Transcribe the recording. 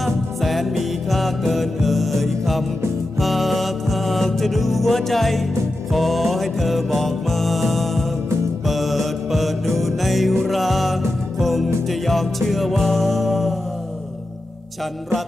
แสนมีค่าเกินเอ่ยคำหากจะดูหัวใจขอให้เธอบอกมา เปิดดูในอุราคงจะยอมเชื่อว่า ฉันรัก